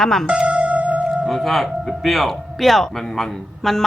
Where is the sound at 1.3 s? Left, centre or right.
Centre.